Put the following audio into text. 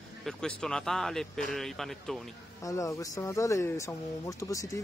Per questo Natale e per i panettoni? Allora, questo Natale siamo molto positivi.